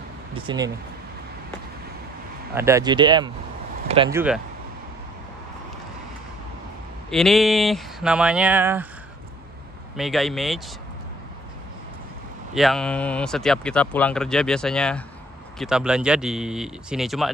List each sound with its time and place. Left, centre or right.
0.3 s speech: centre
2.5 s speech: centre
4.1 s speech: centre
7.1 s speech: centre
9.9 s speech: centre
12.5 s speech: centre